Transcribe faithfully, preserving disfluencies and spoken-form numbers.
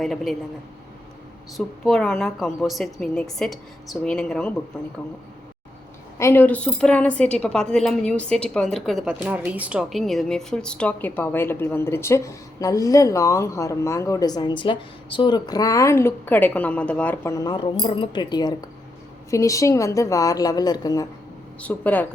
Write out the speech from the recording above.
Available இல்லைங்க. சூப்பரான combo set, neck set. So வேணுங்கிறவங்க புக் பண்ணிக்கோங்க. அண்ட் ஒரு சூப்பரான செட். இப்போ பார்த்தது எல்லாமே நியூ செட். இப்போ வந்திருக்கிறது பார்த்தீங்கன்னா ரீஸ்டாக்கிங். எதுவுமே ஃபுல் ஸ்டாக் இப்போ அவைலபிள் வந்துருச்சு. நல்ல லாங் ஹாரம் மேங்கோ டிசைன்ஸில். ஸோ ஒரு கிராண்ட் லுக் கிடைக்கும் நம்ம அதை வேர் பண்ணோன்னா. ரொம்ப ரொம்ப ப்ரிட்டியாக இருக்குது. ஃபினிஷிங் வந்து வேறு லெவலில் இருக்குங்க. சூப்பராக இருக்குது.